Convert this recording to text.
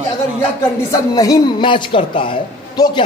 अगर यह कंडीशन नहीं मैच करता है तो क्या?